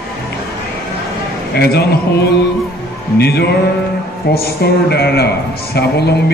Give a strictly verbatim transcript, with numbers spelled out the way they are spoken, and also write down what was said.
এজন হ'ল নিজৰ কষ্টৰ দ্বাৰা স্বাৱলম্বী।